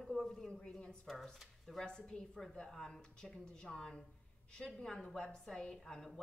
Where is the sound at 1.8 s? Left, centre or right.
Centre.